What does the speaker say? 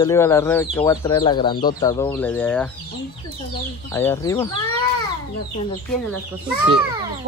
Yo le digo a la Rebe que voy a traer la grandota doble de allá. ¿Dónde está esa doble? Allá arriba. La que nos tiene las cositas. Sí.